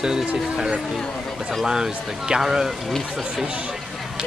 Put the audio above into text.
Alternative therapy that allows the Garra rufa fish.